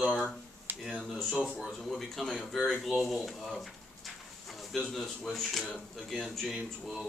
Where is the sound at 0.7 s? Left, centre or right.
Right.